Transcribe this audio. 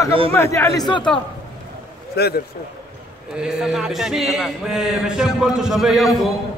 أبو مهدي علي صوته. בסדר. בשמי ובשם כל תושבי יפו.